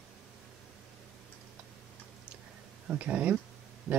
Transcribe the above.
Okay.